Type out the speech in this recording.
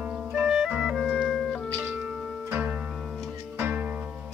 (no speech)